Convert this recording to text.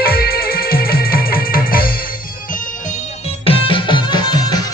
(no speech)